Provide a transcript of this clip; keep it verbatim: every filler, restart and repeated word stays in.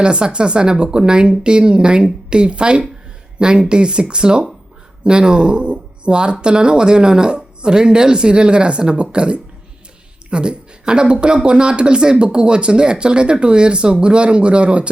Success అనే book nineteen ninety five ninety సిక్స్లో నేను వార్తలను ఉదయంలోనూ రెండేళ్ళు సీరియల్గా రాశాను బుక్ అది. అది అంటే బుక్లో కొన్ని ఆర్టికల్స్ ఈ బుక్ వచ్చింది. యాక్చువల్గా అయితే టూ ఇయర్స్ గురువారం గురువారం వచ్చింది.